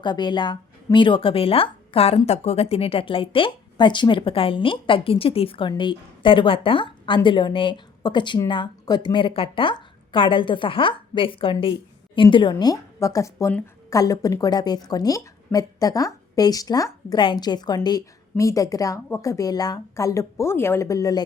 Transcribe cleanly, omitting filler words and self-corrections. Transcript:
మీరు ఒకవేళ కారం తక్కువగా తినేటట్లయితే పచ్చిమిరపకాయల్ని తగ్గించి తీసుకోండి. తరువాత అందులోనే ఒక చిన్న కొత్తిమీర కట్ట కాడలతో సహా వేసుకోండి. ఇందులోనే ఒక స్పూన్ కల్లుప్పుని కూడా వేసుకొని మెత్తగా పేస్ట్లా గ్రైండ్ చేసుకోండి. మీ దగ్గర ఒకవేళ కల్లుప్పు అవైలబుల్లో.